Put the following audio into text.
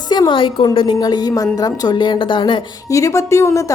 രഹസ്യമായിക്കൊണ്ട് നിങ്ങൾ ഈ മന്ത്രം ചൊല്ലേണ്ടതാണ്. 21.